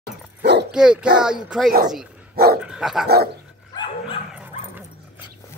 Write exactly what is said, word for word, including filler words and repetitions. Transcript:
Get it, cow, you crazy.